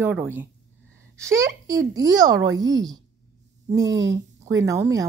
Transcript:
Ọ̀rọ̀ yìí, ṣé ìdí ọ̀rọ̀ yìí ni Queen Naomi?